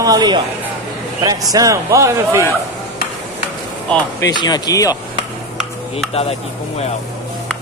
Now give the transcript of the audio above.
Ali, ó. Pressão, bora, meu filho. Ó, peixinho aqui, ó. Deitado aqui como é, ó.